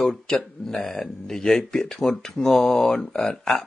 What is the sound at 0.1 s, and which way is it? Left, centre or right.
Speech, centre.